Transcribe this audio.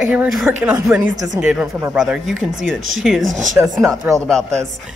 Here we're working on Winnie's disengagement from her brother. You can see that she is just not thrilled about this.